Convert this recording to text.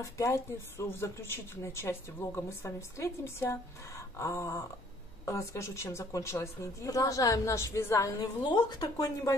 В пятницу в заключительной части влога мы с вами встретимся. Расскажу, чем закончилась неделя. Продолжаем наш вязальный влог, такой небольшой.